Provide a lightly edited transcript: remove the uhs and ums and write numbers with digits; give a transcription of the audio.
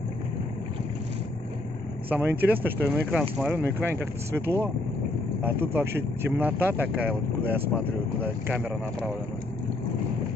Самое интересное, что я на экран смотрю, на экране как-то светло, а тут вообще темнота такая, вот куда я смотрю, куда камера направлена.